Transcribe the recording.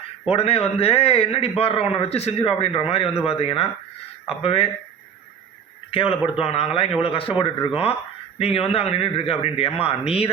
உடனே வந்து என்னடி பாடுற, உன்னை வச்சு செஞ்சிடும் அப்படின்ற மாதிரி வந்து பார்த்தீங்கன்னா அப்போவே கேவலப்படுத்துவாங்க. நாங்களாம் இங்கே இவ்வளோ கஷ்டப்பட்டுட்டு இருக்கோம், நீங்கள் வந்து அங்கே நின்றுட்டு இருக்க அப்படின்ட்டு. ஏம்மா நீ.